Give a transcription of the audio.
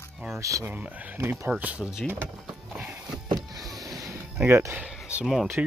Are some new parts for the Jeep. I got some more interior.